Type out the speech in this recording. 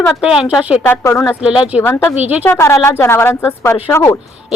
मत्ते यांच्या शेतात पडून असलेल्या जिवंत विजेच्या ताराला जनावरांचा स्पर्श होऊन.